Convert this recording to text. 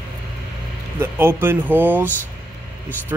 The open holes, these three.